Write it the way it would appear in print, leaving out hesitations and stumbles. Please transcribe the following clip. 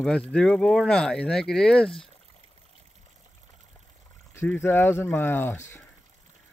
If that's doable or not. You think it is? 2,000 miles.